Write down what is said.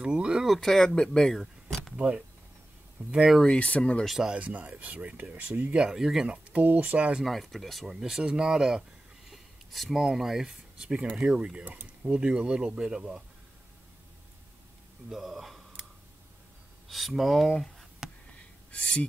A little tad bit bigger, but very similar size knives right there. So you got it. You're getting a full size knife for this one. This is not a small knife. Speaking of, here we go. We'll do a little bit of the small.